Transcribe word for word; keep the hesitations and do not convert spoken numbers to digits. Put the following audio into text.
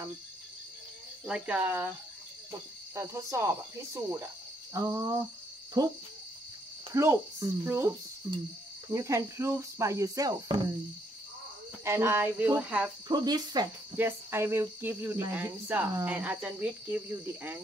Like a บทเอ่อทดสอบอะพิสูจน์อะ อ๋อ proof Proofs. อืม Proofs. อืม You can prove by yourself. อืม And I will Proof- have prove this fact. Yes, I will give you the My- uh, answer and อาจารย์วิทย์ give you the answer.